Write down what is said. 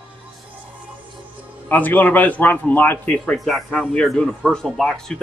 How's it going, everybody? It's Ron from LiveCaseBreak.com. We are doing a personal box